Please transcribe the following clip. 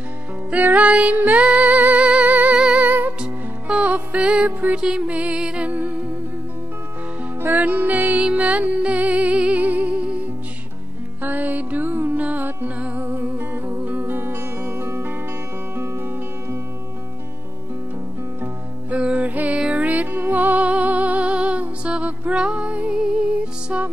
There I met a fair pretty maiden, her name and age I do not know. Her hair it was of a bright summer.